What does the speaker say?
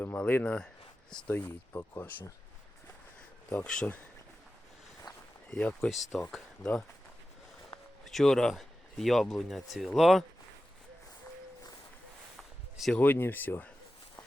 Малина стоїть поки що. Так що якось так, да? Вчора яблуня цвіла. Сьогодні все.